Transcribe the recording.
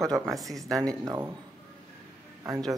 Cut up my season it now and just.